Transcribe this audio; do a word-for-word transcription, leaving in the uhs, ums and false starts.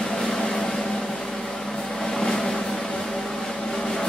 (no speech)